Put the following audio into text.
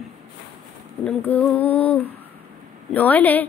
നമുക്ക് നോയലേ.